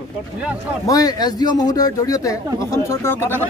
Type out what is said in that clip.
মই SDO মহোদয়ৰ জৰিয়তে অসম চৰকাৰক এটা কথা।